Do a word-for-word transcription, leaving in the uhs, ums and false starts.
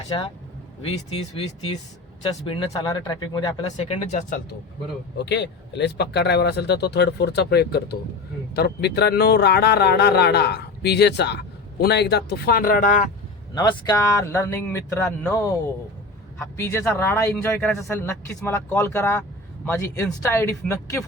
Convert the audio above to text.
अशा वीस तीस वीस तीसच्या स्पीडनं चालणाऱ्या ट्रॅफिकमध्ये आपल्याला सेकंडच जास्त चालतो. बरोबर. ओके, लयच पक्का ड्रायव्हर असेल तर तो थर्ड फोर्थचा प्रयोग करतो. हम्म. तर मित्रांनो, राडा राडा राडा पीजेचा पुन्हा एकदा तुफान राडा. नमस्कार लर्निंग मित्रांनो, हा पीजेचा राडा एन्जॉय करायचा असेल, नक्कीच मला कॉल करा. माझी इन्स्टा I D नक्की.